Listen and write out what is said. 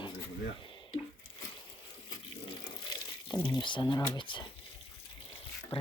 Та мені все нравится.